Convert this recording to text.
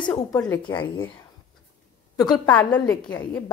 इसे ऊपर लेके आइए, बिल्कुल पैरेलल लेके आइए।